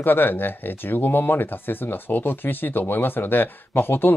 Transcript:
方でね、15万マイル達成するのは相当厳しいと思いますので、ほとん